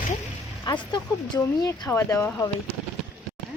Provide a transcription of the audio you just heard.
আজ তো খুব জমিয়ে খাওয়া দাওয়া হবে।